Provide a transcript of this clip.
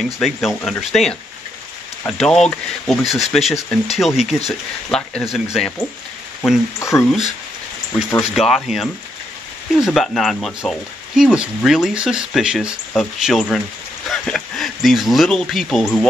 They don't understand. A dog will be suspicious until he gets it. Like, as an example, when Cruz, we first got him, he was about 9 months old. He was really suspicious of children. These little people who